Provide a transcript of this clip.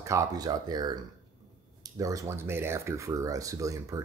Copies out there, and there was ones made after for civilian purchase.